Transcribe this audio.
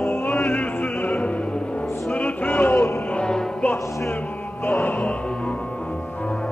Yüzü sırıtıyor başımda.